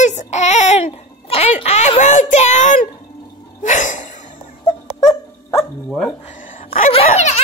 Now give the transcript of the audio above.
And I wrote down. You what? I wrote.